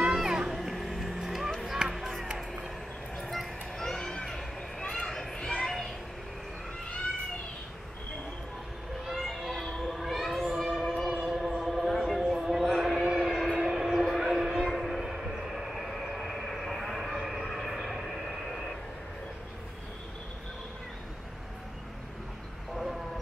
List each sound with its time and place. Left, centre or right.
0.0 s music: centre
0.6 s vehicle: centre
1.7 s music: centre
3.2 s children playing: centre
9.0 s a sound: centre
13.0 s train: centre
13.3 s train: centre
13.7 s a sound: centre
15.4 s train: centre
22.8 s a sound: centre